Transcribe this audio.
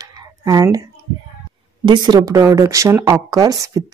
And this reproduction occurs with